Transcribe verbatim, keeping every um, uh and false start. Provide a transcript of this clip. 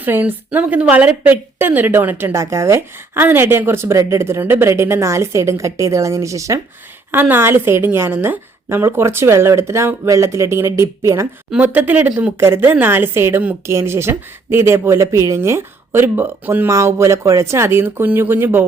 Friends, നമുക്കിന്ന് വളരെ പെട്ടെന്നൊരു ഡോണറ്റ് ഉണ്ടാക്കാവേ. അതിനായിട്ട് ഞാൻ കുറച്ച് ബ്രെഡ് എടുത്തിട്ടുണ്ട്. ബ്രെഡിന്റെ നാല് സൈഡും കട്ട് ചെയ്ത് കളഞ്ഞതിന് ശേഷം ആ നാല് സൈഡും ഞാനൊന്ന് നമ്മൾ കുറച്ച് വെള്ളം എടുത്തിട്ട് ആ വെള്ളത്തിലിട്ട് ഇങ്ങനെ ഡിപ്പ് ചെയ്യണം. മൊത്തത്തിലെടുത്ത് മുക്കരുത്. നാല് സൈഡും മുക്കിയതിന് ശേഷം ഇത് ഇതേപോലെ പിഴിഞ്ഞ് ഒരു മാവ് പോലെ കുഴച്ച് അതിൽ നിന്ന് കുഞ്ഞു കുഞ്ഞു ബോൾ.